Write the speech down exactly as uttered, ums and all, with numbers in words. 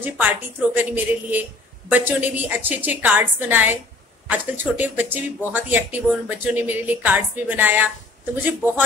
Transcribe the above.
मुझे party throw करी मेरे लिए। बच्चों ने भी अच्छे अच्छे कार्ड्स बनाए। आजकल छोटे बच्चे भी बहुत ही एक्टिव हो, उन बच्चों ने मेरे लिए कार्ड्स भी बनाया, तो मुझे बहुत।